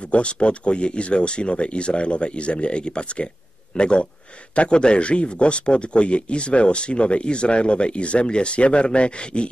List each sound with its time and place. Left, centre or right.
0.0 s speech: left